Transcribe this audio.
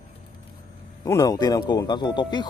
Đúng lần đầu tiên em câu con cá rô to kinh.